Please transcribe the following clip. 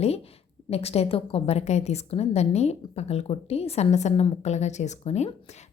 Next అయితే ఒక కొబ్బరికాయ తీసుకుని దాన్ని పగలకొట్టి సన్న సన్న ముక్కలుగా చేసుకొని.